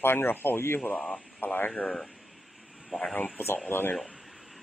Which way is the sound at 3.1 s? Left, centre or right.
Left.